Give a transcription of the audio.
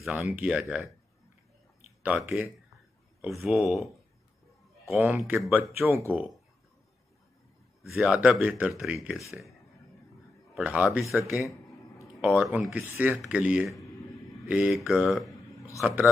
इंतज़ाम किया जाए ताकि वो कौम के बच्चों को ज़्यादा बेहतर तरीके से पढ़ा भी सकें और उनकी सेहत के लिए एक ख़तरा।